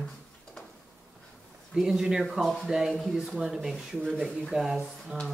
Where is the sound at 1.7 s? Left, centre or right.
Centre.